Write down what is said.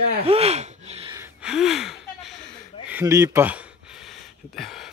Hindi pa.